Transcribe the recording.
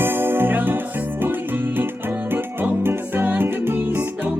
Раз поїхав козак містом.